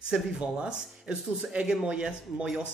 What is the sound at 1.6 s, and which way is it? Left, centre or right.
Speech, centre.